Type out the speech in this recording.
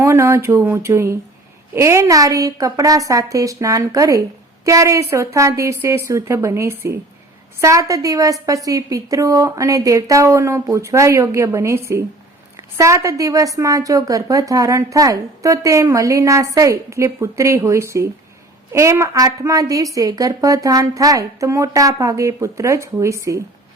ન જોવું જોઈએ. એ નારી કપડાં સાથે સ્નાન કરે ત્યારે ચોથા દિવસે શુદ્ધ બને છે. 7 દિવસ પછી પિતૃઓ અને દેવતાઓનો પૂજવા યોગ્ય બને છે. 7 દિવસમાં જો ગર્ભધારણ થાય તો તે મલિનાશય એટલે પુત્રી હોય છે. એમ આઠમા દિવસે ગર્ભધાન થાય તો મોટા ભાગે પુત્ર જ હોય છે.